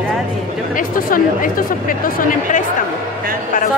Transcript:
Estos objetos son en préstamo para